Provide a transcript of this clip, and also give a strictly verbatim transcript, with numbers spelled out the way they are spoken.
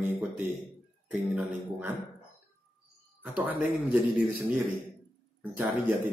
Mengikuti keinginan lingkungan, atau Anda ingin menjadi diri sendiri, mencari jati